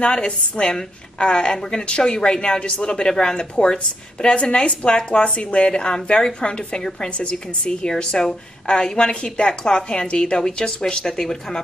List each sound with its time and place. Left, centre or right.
0.0 s a woman's voice: left
6.8 s a woman's voice: centre
7.1 s a woman's voice: left